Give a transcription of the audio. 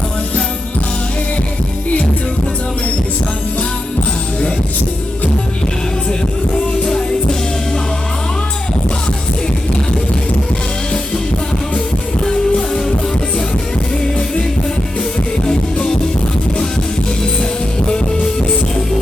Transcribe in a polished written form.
อนหลับไหล อยากจะรู้เธอไม่ได้ฉันบ้างไหม อยากจะรู้ใจเธอ ว่าที่กัน เรามันว่าเราจะมีด้วยกัน ยังคงหวังว่ามีสักวัน